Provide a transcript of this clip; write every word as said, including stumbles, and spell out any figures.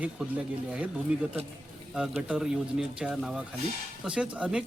हे खोदल्या गेले आहेत भूमिगत अ, गटर योजनेच्या नावाखाली. तसेच अनेक.